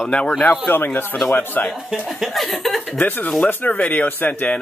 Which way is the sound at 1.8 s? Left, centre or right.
Centre.